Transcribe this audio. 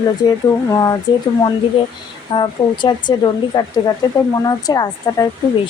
যেহেতু মন্দিরে পৌঁছাচ্ছে ডন্ডি কাটতে কাটতে, তাই মনে হচ্ছে রাস্তাটা একটু বেশি।